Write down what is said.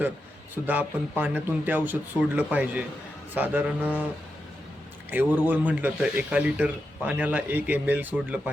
सुद्धा आपण पाण्यातून ते औषध सोडलं पाहिजे. साधारण एव्हरगोल म्हटलं तर 1 लिटर पाण्याला 1 ml सोडलं पाहिजे.